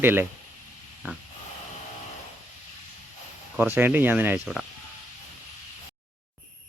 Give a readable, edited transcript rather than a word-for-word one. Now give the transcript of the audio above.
അല്ലേ? ആ, കുറച്ച് കഴിഞ്ഞിട്ട് ഞാൻ നിന്നെ അയച്ചു വിടാം.